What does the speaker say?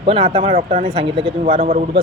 पण आता मला डॉक्टरांनी सांगितलं की तुम्ही वारंवार उठबस.